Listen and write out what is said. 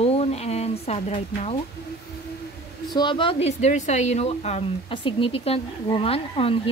And sad right now. So about this, there's a, you know, a significant woman on his